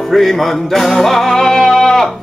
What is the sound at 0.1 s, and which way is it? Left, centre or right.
Music, centre.